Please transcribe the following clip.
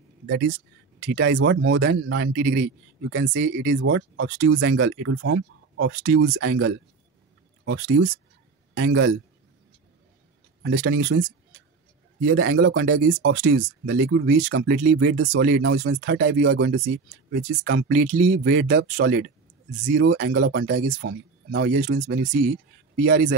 That is theta is what? More than 90 degree. You can say it is what? Obtuse angle. It will form obtuse angle. Obtuse angle. Understanding, students? Here the angle of contact is obtuse. The liquid which completely wet the solid. Now students, third type you are going to see, which is completely wet the solid. Zero angle of contact is forming. Now here students, when you see PR is